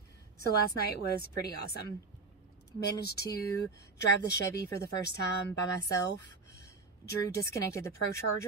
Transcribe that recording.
So last night was pretty awesome. Managed to drive the Chevy for the first time by myself. Drew disconnected the ProCharger.